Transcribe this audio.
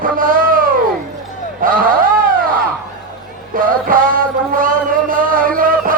ఆహా! నువ్వా నేనా?